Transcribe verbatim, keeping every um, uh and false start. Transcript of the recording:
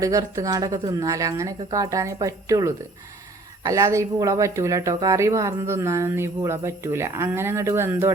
കറുത്തുകാടൊക്കെ തിന്നാലോ, അങ്ങനെയൊക്കെ കാട്ടാനേ പറ്റുള്ളൂ ഇത്. അല്ലാതെ ഈ പൂള പറ്റൂല കേട്ടോ. കറി പാർന്ന് തിന്നാനൊന്നും ഈ പൂള പറ്റൂല. അങ്ങനെ അങ്ങോട്ട് വെന്ത്.